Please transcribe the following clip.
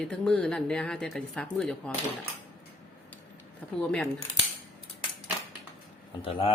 ทั้งมือนั่นเนี่ยฮะแต่ก็สิซับมือเจ้าของพุ่นล่ะ ถ้าผู้ว่าแม่น อันตราย